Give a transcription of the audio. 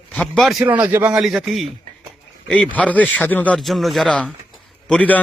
ভাববার ছিল না যে বাঙালি জাতি এই ভারতের স্বাধীনতার জন্য যারা বলিদান।